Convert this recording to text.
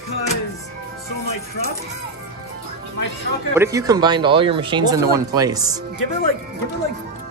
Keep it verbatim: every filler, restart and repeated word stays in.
Because, so my truck, my truck. What if you combined all your machines into one place? Give it like, give it like.